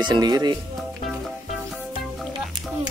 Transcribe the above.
Sendiri.